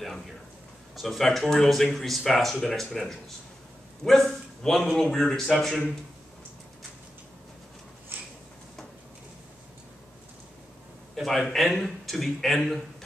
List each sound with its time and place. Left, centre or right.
0.9 s a man's voice: centre
11.1 s a man's voice: centre